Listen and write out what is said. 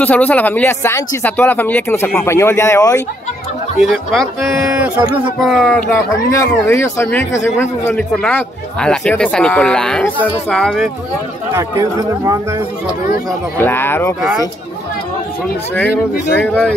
Saludos a la familia Sánchez, a toda la familia que nos acompañó el día de hoy. Y de parte, saludos para la familia Rodríguez también, que se encuentra en San Nicolás. A la gente de San Nicolás. Usted lo sabe, a quién se le manda esos saludos a la familia. Claro que sí. Son mis suegros, mi suegra.